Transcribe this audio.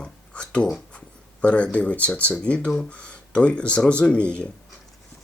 Хто передивиться це відео, той зрозуміє.